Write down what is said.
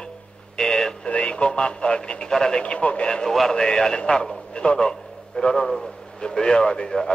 Se dedicó más a criticar al equipo que en lugar de alentarlo. No, pero no. Le pedí a